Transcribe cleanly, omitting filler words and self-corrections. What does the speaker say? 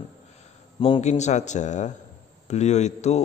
Mungkin saja beliau itu